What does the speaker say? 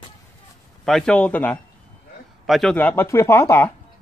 បាយចូលទៅណាបាយចូលទៅណាបាត់ទ្វារផងប៉ា។